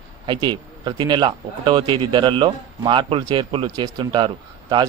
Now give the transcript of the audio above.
అయితే ప్రతి నెల 1వ తేదీ ధరల్లో మార్పులు చేర్పులు చేస్తుంటారు. తాజా.